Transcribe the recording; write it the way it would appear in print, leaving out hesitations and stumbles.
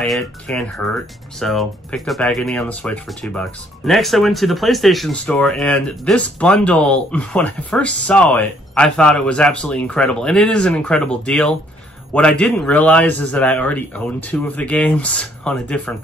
It, can't hurt. So picked up Agony on the Switch for $2. Next, I went to the PlayStation store, and this bundle, when I first saw it, I thought it was absolutely incredible, and it is an incredible deal. What I didn't realize is that I already owned two of the games on a different